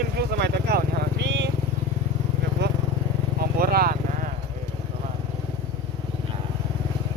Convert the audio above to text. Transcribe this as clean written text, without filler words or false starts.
พวกสมัยแต่เก่านี่ฮะมี แบบพวก ของโบราณนะ ประมาณ